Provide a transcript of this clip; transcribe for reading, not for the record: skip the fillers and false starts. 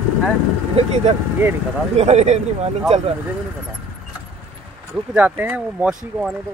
है? इधर की इधर? ये नहीं पता। ये नहीं मालूम चल रहा। मुझे भी नहीं पता। रुक जाते हैं वो मौसी को आने दो।